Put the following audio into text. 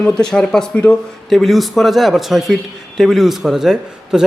মধ্যে 5.5 ফিটও table use করা যায়, আবার 6 fit table use করা যায়। তো।